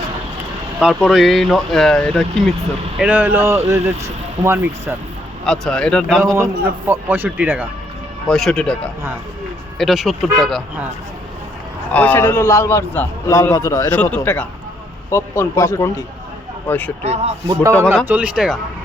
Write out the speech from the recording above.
তারপরে এটা কি মিক্সার? এটা হলো হুমার মিক্সার। আচ্ছা, এটার দাম কত? 65 টাকা। 65 টাকা। হ্যাঁ। এটা 70 টাকা। হ্যাঁ। ওই সাইড হলো লাল বাজরা। লাল বাজরা, এটা কত? 70 টাকা। পপকর্ন 65। 65। ভুট্টা ভাঙা 40 টাকা।